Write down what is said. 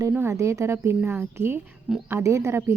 ಅದೇ ಥರ ಪಿನ್ ಹಾಕಿ, ಅದೇ ಥರ ಪಿನ್.